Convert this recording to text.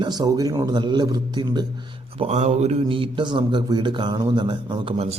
എല്ലാ സൗകര്യങ്ങളുണ്ട്, നല്ല വൃത്തിയുണ്ട്. അപ്പോൾ ആ ഒരു നീറ്റ്നെസ് നമുക്ക് വീട് കാണുമ്പോൾ തന്നെ നമുക്ക് മനസ്സിലാവും.